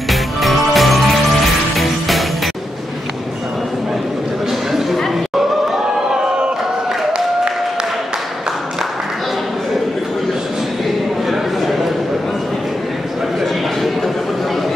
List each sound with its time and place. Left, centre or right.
0.1 s music: centre
6.2 s crowd: right
7.1 s applause: right